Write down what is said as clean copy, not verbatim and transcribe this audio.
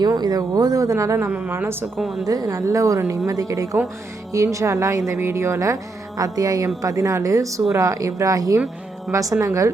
இதை ஓதுவதனால நம்ம மனசுக்கும் வந்து நல்ல ஒரு நிம்மதி கிடைக்கும். இன்ஷா அல்லாஹ் இந்த வீடியோவில் அத்தியாயம் 14 சூரா இப்ராஹிம் வசனங்கள்.